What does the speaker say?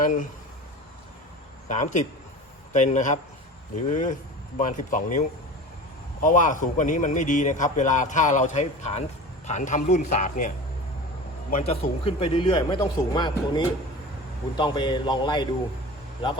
30 เซนนะครับ หรือประมาณ 12 นิ้ว เพราะว่าสูงกว่านี้มันไม่ดีนะครับ เวลาถ้าเราใช้ฐานทำรุ่นศาสตร์เนี่ย มันจะสูงขึ้นไปเรื่อยๆ ไม่ต้องสูงมากตัวนี้ คุณต้องไปลองไล่ดู แล้ว